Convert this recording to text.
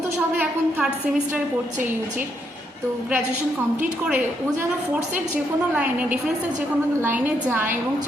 তো সবে এখন থার্ড সেমিস্টারে পড়ছে ইউজির। তো গ্র্যাজুয়েশন কমপ্লিট করে ও যেন ফোর্সের যে কোনো লাইনে, ডিফেন্সের যে কোনো লাইনে যায় এবং।